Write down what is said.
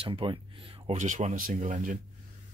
some point, or just run a single engine.